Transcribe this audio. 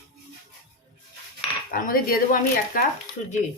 তার মধ্যে দিয়ে দেবো আমি 1 কাপ সুজি।